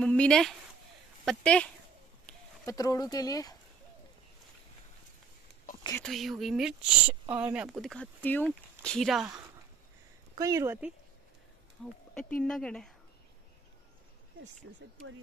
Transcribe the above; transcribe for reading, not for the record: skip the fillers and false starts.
Mummy ने पत्ते पतरोड़ू के लिए। ओके, तो ये हो गई मिर्च और मैं आपको दिखाती हूँ खीरा। कहीं रुआती तीन ना केड़े।